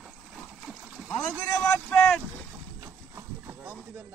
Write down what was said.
ভালো করে মাপবেন।